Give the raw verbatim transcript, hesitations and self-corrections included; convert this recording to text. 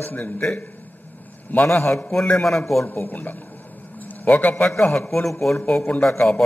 అంటే మన హక్కుల్ని మనం కోల్పోకుండా, ఒక పక్క హక్కులు కోల్పోకుండా కాపాడు.